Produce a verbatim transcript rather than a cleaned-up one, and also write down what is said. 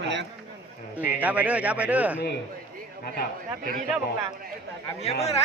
จับไปเด้อจับไปเด้อ นะครับ จับดีๆเด้อบอกหล่ะ เมียมือนะ